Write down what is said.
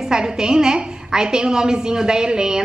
Aniversário tem, né? Aí tem o nomezinho da Helena.